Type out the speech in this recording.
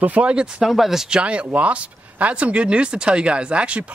Before I get stung by this giant wasp, I had some good news to tell you guys. I actually